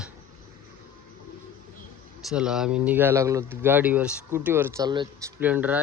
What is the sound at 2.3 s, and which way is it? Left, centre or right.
Speech, centre.